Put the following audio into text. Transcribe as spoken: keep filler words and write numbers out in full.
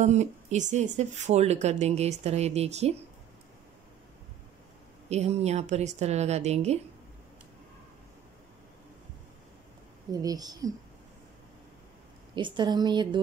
हम इसे इसे फोल्ड कर देंगे इस तरह। ये देखिए, ये हम यहाँ पर इस तरह लगा देंगे। ये देखिए, इस तरह हमें ये दो।